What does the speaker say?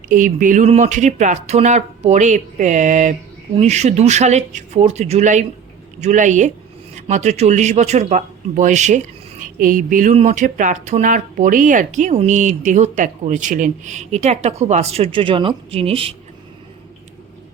এই বেলুড় মঠেরই প্রার্থনার পরে 1902 সালের 4 জুলাইয়ে মাত্র 40 বছর বয়সে এই বেলুড় মঠে প্রার্থনার পরেই আর কি উনি দেহত্যাগ করেছিলেন। এটা একটা খুব আশ্চর্যজনক জিনিস।